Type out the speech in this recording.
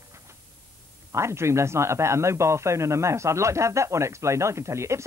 I had a dream last night about a mobile phone and a mouse. I'd like to have that one explained, I can tell you.